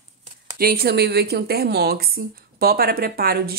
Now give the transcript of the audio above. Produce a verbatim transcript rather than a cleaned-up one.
Gente, também veio aqui um Thermox, pó para preparo de